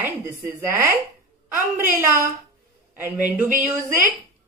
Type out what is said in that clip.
And this is an umbrella. And when do we use it?